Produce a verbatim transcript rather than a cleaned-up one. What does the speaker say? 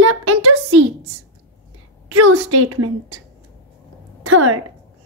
Into seeds. True statement. Third,